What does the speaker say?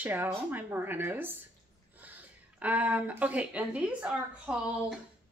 Shell, my Muranos. Okay, and these are called